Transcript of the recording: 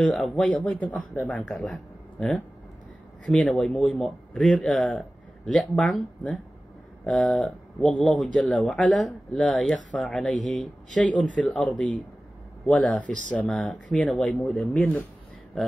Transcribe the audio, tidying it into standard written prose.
អ្វីអ្វីទាំងអស់ដែលបានកើតឡើងណា គ្មានអ្វីមួយមករៀលាក់បាំងណា។ អឺ والله جل وعلا لا يخفى عليه شيء في الأرض ولا في السماء គ្មានអ្វីមួយដែលមាន។